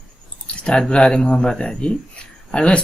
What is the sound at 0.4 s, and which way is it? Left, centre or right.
Speech, left.